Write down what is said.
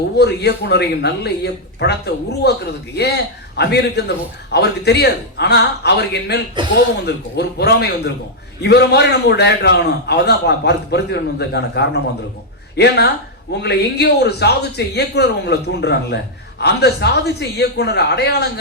ஒவ்வொரு இயக்குனரையும் நல்ல படத்தை உருவாக்குறதுக்கு ஏன் அமீருக்கு இந்த அவருக்கு தெரியாது, ஆனா அவருக்கு என் மேல் கோபம் வந்திருக்கும், ஒரு பொறாமை வந்திருக்கும். இவரை மாதிரி நம்ம ஒரு டைரக்டர் ஆகணும், அவர் தான் பருத்திவீரன் வந்ததுக்கான காரணமா வந்திருக்கும். ஏன்னா உங்களை எங்கேயோ ஒரு சாதிச்ச இயக்குனர் உங்களை தூண்டுறாங்கல்ல, அந்த சாதிச்ச இயக்குனர் அடையாளம்.